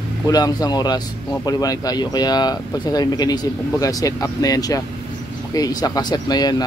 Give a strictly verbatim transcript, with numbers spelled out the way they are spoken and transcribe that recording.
Kulang isang oras kung mapaliwanag tayo. Kaya pag sinasabi mechanism, kumbaga set up na yan siya. Okay, isa kaset na yan na.